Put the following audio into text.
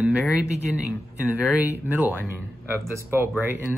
The very beginning, in the very middle, I mean, of this bulb, right in